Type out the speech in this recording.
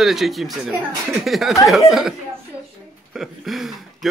Öyle çekeyim seni. Hadi.